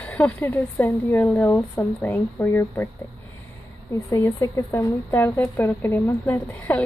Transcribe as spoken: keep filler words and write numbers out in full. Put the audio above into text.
I wanted to send you a little something for your birthday. Dice, yo sé que está muy tarde, pero quería mandarte algo.